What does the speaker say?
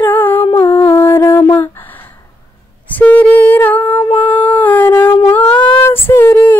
Rama Rama Shri Rama Rama Shri.